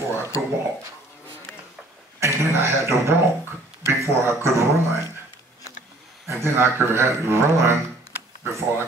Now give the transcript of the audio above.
Before I could walk. And then I had to walk before I could run. And then I had to run before I